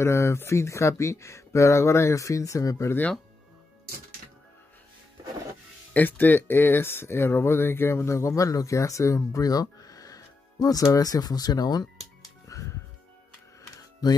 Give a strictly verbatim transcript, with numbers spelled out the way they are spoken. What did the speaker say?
Pero en fin, Happy. Pero ahora en fin se me perdió. Este es el robot de Increíble Mundo de Gumball, lo que hace un ruido. Vamos a ver si funciona aún. No, ya.